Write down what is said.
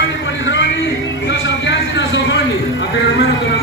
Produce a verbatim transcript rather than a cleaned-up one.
Πολυχρόνη, κι όσα βιάζει να στοχώνει. Αφιερωμένο τον.